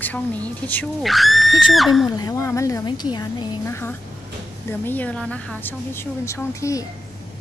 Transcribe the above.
ช่องนี้ทิชชู่ทิชชู่ไปหมดแล้วอ่ะมันเหลือไม่กี่อันเองนะคะ เหลือไม่เยอะแล้วนะคะ ช่องทิชชู่เป็นช่องที่